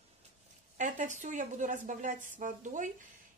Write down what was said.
Это все я буду разбавлять с водой.